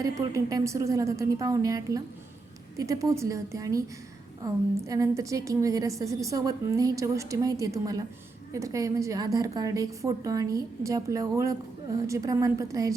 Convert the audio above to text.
Reporting time सुरू झाला होता, तर मी 7:45ला तिथे पोहोचले होते. आणि त्यानंतर चेकिंग वगैरे असतं, जसं की सोबत न्यायच्या गोष्टी माहिती आहे तुम्हाला. ते तर काही म्हणजे आधार कार्ड, एक फोटो आणि जे आपलं ओळख जे प्रमाणपत्र आहे.